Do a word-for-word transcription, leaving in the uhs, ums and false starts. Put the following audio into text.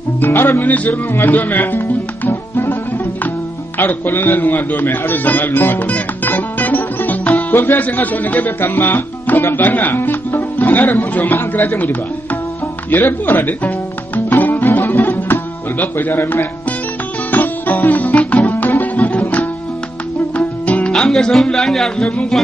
Aro ministre nu nga dome, aro colonel nu nga dome, aro général nu nga dome. Confiance nga sone ke be kamma oga bana ngara muso ma encourager mudiba yere bora de wal ba ko jarame ange sanu la nyar le mu.